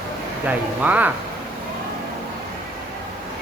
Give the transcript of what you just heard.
ใหญ่มาก